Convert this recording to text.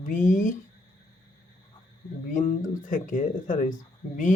B বিন্দু থেকে, sorry, B.